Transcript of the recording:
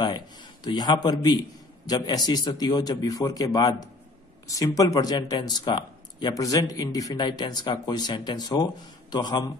है। तो यहाँ पर भी जब ऐसी स्थिति हो जब बिफोर के बाद simple present tense का या present indefinite tense का कोई सेंटेंस हो तो हम।